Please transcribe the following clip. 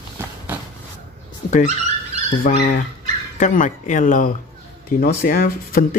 Ok, và các mạch L thì nó sẽ phân tích.